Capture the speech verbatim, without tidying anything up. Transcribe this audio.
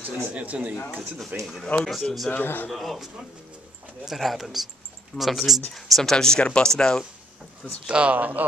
It's in the, it's in the, it's in the vein, you know. Oh, no. That happens. Sometimes, sometimes you just gotta bust it out. Oh, oh.